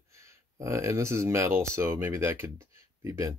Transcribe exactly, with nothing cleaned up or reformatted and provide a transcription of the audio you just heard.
Uh, and this is metal, so maybe that could be bent.